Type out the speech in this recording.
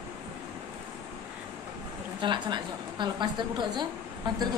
ᱪᱟᱞᱟᱜ ᱪᱟᱞᱟᱜ ᱡᱚᱜ᱾ ᱚᱠᱟ 5 ᱛᱟᱹᱨᱤᱠᱷ ᱩᱴᱷᱟᱹᱜ ᱥᱮ? 5 ᱛᱟᱹᱨᱤᱠᱷ᱾